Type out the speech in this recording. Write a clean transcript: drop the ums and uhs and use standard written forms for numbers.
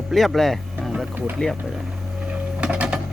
เรียบเลยแล้วขูดเรียบไปเลย